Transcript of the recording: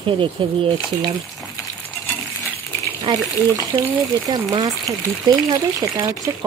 রেখে দিয়েছিলাম। আর এর সঙ্গে যেটা মাস্ট দিতেই হবে সেটা হচ্ছে।